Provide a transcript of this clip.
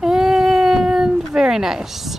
And very nice.